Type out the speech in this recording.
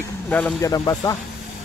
Dalam jalan basah.